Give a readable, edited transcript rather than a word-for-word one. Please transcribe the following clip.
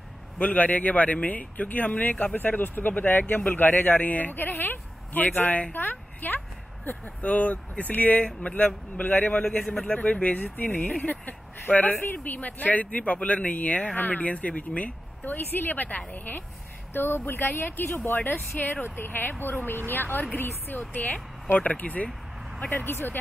Bulgaria के बारे में, क्योंकि हमने काफ़ी सारे दोस्तों को बताया कि हम बुल्गारिया जा रहे हैं, वो कह रहे हैं ये कहाँ है, कहाँ, क्या? तो इसलिए मतलब बुल्गारिया वालों के ऐसे मतलब कोई बेइज्जती नहीं, पर फिर भी मतलब शायद इतनी पॉपुलर नहीं है हम इंडियंस के बीच में, तो इसीलिए बता रहे हैं। तो बुल्गारिया की जो बॉर्डर शेयर होते हैं वो रोमानिया और ग्रीस से होते हैं और टर्की से। और टर्की से होते हैं।